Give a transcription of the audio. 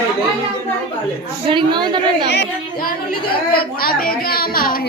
ઘડીક ન ઉતરે તો. આ બે જો આમાં.